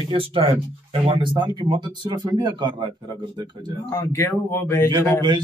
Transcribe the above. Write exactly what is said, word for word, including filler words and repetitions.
इस टाइम अफगानिस्तान की मदद सिर्फ इंडिया कर रहा है फिर अगर देखा जाए। हाँ, गेहूं वो भेज रहा है। गेहूं भेज।